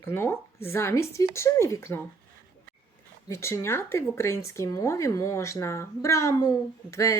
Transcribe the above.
Вікно замість "відчини вікно". Відчиняти в українській мові можна браму, двері.